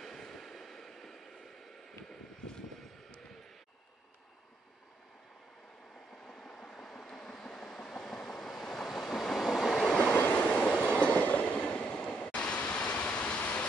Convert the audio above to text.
(no speech)